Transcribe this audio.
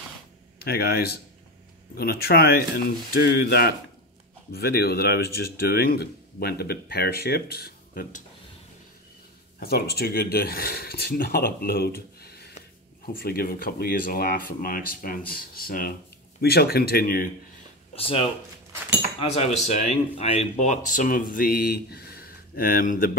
Hey guys, I'm gonna try and do that video that I was just doing that went a bit pear-shaped, but I thought it was too good to not upload. Hopefully give a couple of years a laugh at my expense. So we shall continue. So as I was saying, I bought some of the